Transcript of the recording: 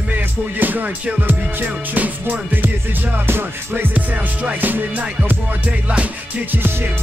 Man, pull your gun, kill or be killed. Choose one, then get the job done. Blazing town strikes, midnight or broad daylight. Get your shit.